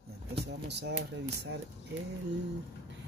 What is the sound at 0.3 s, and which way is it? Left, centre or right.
Speech, right.